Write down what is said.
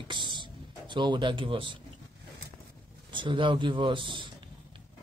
So what would that give us? So that will give us